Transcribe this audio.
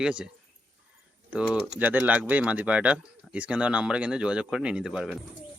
ঠিক আছে? তো যাদের লাগবে এই মাদি পায়রাটা, স্ক্রিন দেওয়া নাম্বারে কিন্তু যোগাযোগ করে নিয়ে নিতে পারবেন।